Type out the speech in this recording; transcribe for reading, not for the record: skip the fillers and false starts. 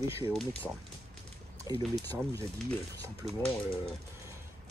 Au médecin. Et le médecin nous a dit tout simplement.